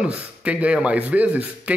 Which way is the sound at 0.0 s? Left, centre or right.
Right.